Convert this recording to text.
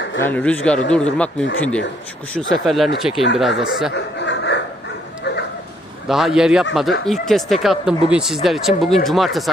Yani rüzgarı durdurmak mümkün değil. Şu kuşun seferlerini çekeyim biraz da size. Daha yer yapmadı. İlk kez tek attım bugün sizler için. Bugün cumartesi.